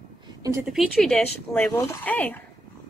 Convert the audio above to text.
Into the Petri dish labeled A.